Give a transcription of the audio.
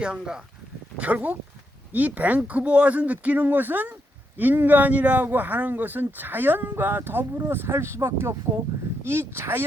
한가? 결국 이 밴쿠버 와서 느끼는 것은 인간이라고 하는 것은 자연과 더불어 살 수밖에 없고 이 자연.